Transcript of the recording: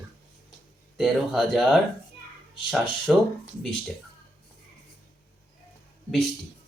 13,720 টাকা, 20টি।